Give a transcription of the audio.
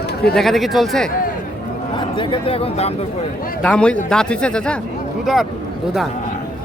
কি দেখা দেখি চলছে? দেখেছে, এখন দাম দর করে। দাম দাঁত হয়েছে চাচা? দুধাত। দু দাঁত।